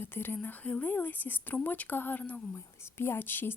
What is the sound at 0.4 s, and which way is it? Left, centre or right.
A woman's voice, left.